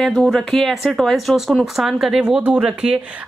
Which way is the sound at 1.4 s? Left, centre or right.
Centre.